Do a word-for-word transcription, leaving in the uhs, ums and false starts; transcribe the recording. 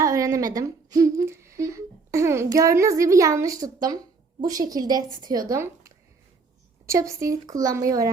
Öğrenemedim. Gördüğünüz gibi yanlış tuttum. Bu şekilde tutuyordum. Chopstick kullanmayı öğrendim.